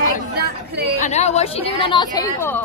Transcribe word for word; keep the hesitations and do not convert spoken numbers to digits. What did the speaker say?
Exactly. I know, what's she doing on our table?